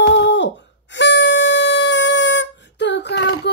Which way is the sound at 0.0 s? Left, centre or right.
Left.